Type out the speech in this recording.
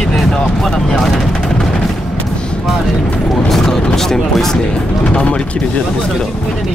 ここスタート地点っぽいですね。あんまり綺麗じゃないですけど。